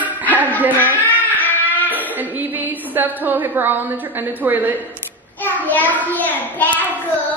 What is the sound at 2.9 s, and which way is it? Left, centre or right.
Speech, right.